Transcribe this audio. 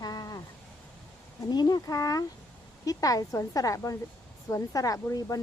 ค่ะ วันนี้นะคะ พี่ต่ายสวนสระบุรีบ